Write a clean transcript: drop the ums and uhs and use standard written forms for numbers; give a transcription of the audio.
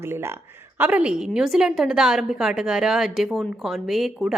ಆಗಲಿಲ್ಲ. ಅವರಲ್ಲಿ ನ್ಯೂಜಿಲೆಂಡ್ ತಂಡದ ಆರಂಭಿಕ ಆಟಗಾರ ಡೆವೋನ್ ಕಾನ್ವೆ ಕೂಡ.